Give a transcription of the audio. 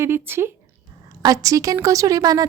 দিচ্ছি। আর চিকেন কচুরি বানাতে।